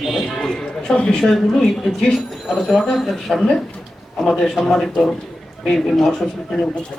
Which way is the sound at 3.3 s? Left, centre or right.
Centre.